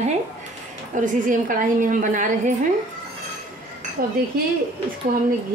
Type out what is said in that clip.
है और उसी से हम कढ़ाई में हम बना रहे हैं। तो अब देखिए इसको हमने।